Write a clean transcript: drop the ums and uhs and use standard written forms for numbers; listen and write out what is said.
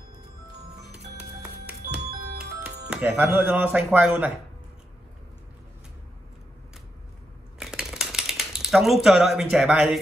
Chẻ phát nữa cho nó xanh khoai luôn này. Trong lúc chờ đợi mình chẻ bài thì.